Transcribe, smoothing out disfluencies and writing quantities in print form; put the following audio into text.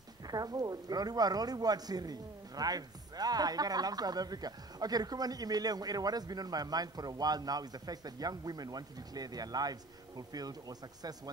Zwavhuḓi. Roliwa Tiri. Rhymes. Ah, you gotta love South Africa. Okay, re khumane email e nngwe e re, what has been on my mind for a while now is the fact that young women want to declare their lives fulfilled or success.